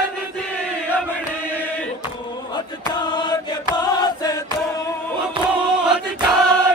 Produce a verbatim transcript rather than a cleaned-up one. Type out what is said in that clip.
दी अमड़ी हथ चा के पासे तू, हथ चा।